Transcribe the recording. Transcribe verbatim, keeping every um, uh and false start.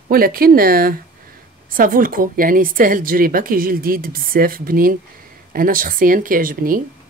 ولكن ça vaut le coup، يعني يستاهل التجربة، كيجي لذيذ بزاف بنين، أنا شخصيا كيعجبني.